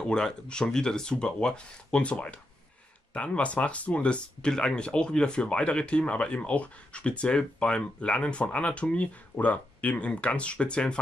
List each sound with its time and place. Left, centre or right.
0.0 s speech: centre